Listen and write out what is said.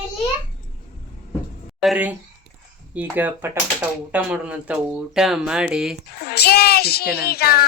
ಬರ್ರಿ, ಈಗ ಪಟ ಪಟ ಊಟ ಮಾಡೋಣಂತ. ಊಟ ಮಾಡಿ ಸಿಗ್ತೇನಂತ.